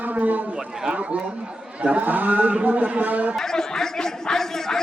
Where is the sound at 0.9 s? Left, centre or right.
Right.